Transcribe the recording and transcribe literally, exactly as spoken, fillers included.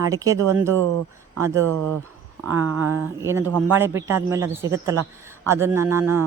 ಅಡಿಕೆದು ಒಂದು ಅದು ಏನದು ಹೊಂಬಾಳೆ ಬಿಟ್ಟಾದಮೇಲೆ ಅದು ಸಿಗುತ್ತಲ್ಲ, ಅದನ್ನು ನಾನು.